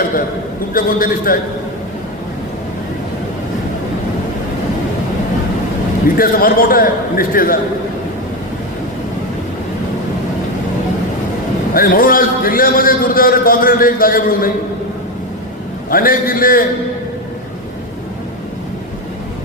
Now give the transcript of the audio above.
करतात. तुमच्या कोणत्या निष्ठा आहेत? इतिहास फार मोठा आहे निष्ठेचा. आणि म्हणून आज जिल्ह्यामध्ये दुर्दैवाने काँग्रेसला एक जागा मिळून नाही. अनेक जिल्हे.